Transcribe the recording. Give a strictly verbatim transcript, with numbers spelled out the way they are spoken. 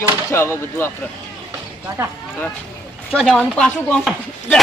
જેવું જ છે હવે બધું આપણે. કાકા, ચો જવાનું પાછું કોમ?